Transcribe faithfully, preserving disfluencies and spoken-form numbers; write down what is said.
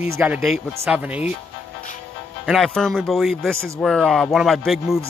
B's got a date with seven eight. And I firmly believe this is where uh, one of my big moves.